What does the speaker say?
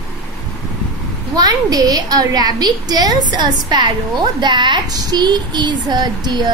One day a rabbit tells a sparrow that she is her dear.